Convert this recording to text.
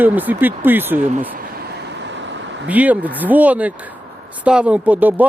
І підписуємось. Б'ємо в дзвоник, ставимо подобайки.